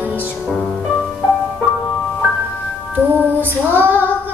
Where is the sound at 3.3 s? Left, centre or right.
Right.